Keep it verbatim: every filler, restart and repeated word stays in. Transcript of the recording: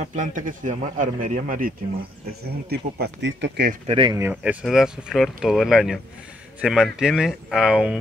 Una planta que se llama Armeria marítima. Ese es un tipo pastito que es perennio. Eso da su flor todo el año. Se mantiene a un